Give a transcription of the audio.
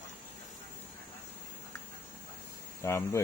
ตามด้วย